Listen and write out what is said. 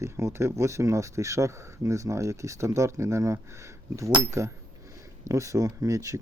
От 18 шаг, не знаю, який стандартний, наверное, двойка. Ось о, метчик.